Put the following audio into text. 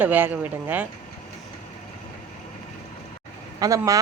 வேக விடுங்க. அந்த.